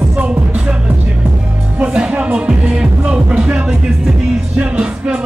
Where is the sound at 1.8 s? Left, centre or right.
Right.